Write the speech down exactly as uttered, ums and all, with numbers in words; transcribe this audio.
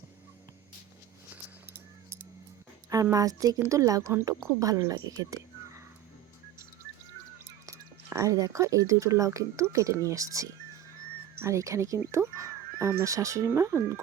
আর মাছ দিয়ে কিন্তু লাউ ঘন্ট খুব ভালো লাগে খেতে। আর দেখো এই দুটো লাউ কিন্তু কেটে নিয়ে এসেছি। আর এখানে কিন্তু আমার শাশুড়ি মা।